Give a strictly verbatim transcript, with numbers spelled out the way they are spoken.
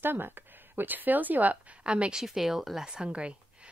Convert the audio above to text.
Stomach, which fills you up and makes you feel less hungry.